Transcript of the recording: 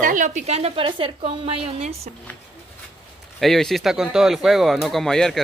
Estás lo picando para hacer con mayonesa. Ey, hoy sí está con todo el fuego, no como ayer que